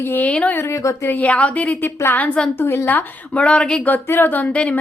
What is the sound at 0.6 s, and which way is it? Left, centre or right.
Speech, left.